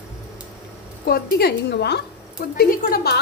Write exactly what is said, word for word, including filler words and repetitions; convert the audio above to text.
కొద్దిగా ఇంగువ, కొద్దిగా కూడా బాగా.